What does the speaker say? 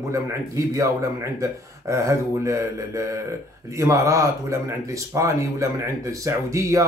ولا من عند ليبيا ولا من عند هذو الإمارات ولا من عند الاسباني ولا من عند السعودية.